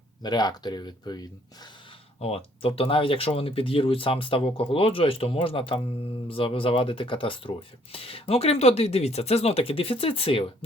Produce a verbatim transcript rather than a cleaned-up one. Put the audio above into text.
Реакторів, відповідно. От. Тобто, навіть якщо вони підірвуть сам ставок охолоджувач, то можна там завадити катастрофі. Ну, крім того, дивіться, це знов таки дефіцит сили.